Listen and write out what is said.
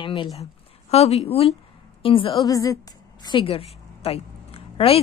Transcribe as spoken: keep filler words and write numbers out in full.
نعملها. هو بيقول in the opposite figure. طيب، write.